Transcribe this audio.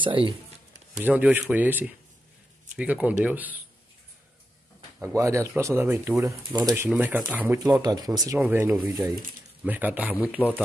Isso aí. A visão de hoje foi esse. Fica com Deus. Aguarde as próximas aventuras nordestinas. O mercado tava muito lotado. Como vocês vão ver aí no vídeo aí. O mercado tava muito lotado.